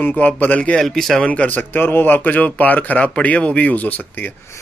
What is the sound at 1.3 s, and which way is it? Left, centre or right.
Speech, left.